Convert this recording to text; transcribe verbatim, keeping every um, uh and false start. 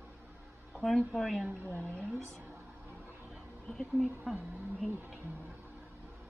Corn flour yan, guys. Bakit may pang may itim?